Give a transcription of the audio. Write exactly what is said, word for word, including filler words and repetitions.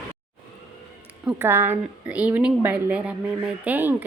ఇంకా ఈవినింగ్ బయలుదేరాము మేమైతే. ఇంకా.